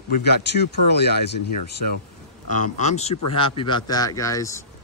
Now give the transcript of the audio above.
We've got two pearly eyes in here, so I'm super happy about that, guys.